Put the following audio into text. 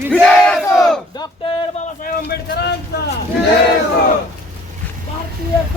Doctor Babasaheb आंबेडकरांचा. भारतीय.